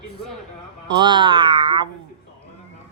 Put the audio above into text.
ว้าว